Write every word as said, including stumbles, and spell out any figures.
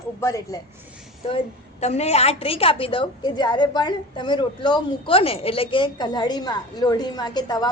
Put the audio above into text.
ઉપર એટલે. તો તમને આ ટ્રીક આપી દઉં કે જ્યારે પણ તમે રોટલો મૂકો ને, એટલે કે કલાડીમાં, લોઢીમાં કે તવા.